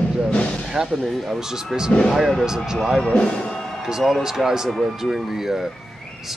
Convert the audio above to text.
Happening. I was just basically hired as a driver because all those guys that were doing the